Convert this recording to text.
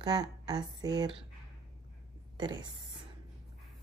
Hacer 3.